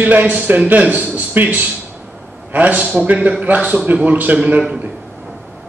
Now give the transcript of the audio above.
Line sentence speech has spoken the crux of the whole seminar today.